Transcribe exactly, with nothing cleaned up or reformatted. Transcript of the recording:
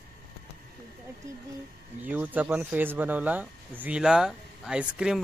यूचा पण फेस बनवला. व्हीला आईस्क्रीम.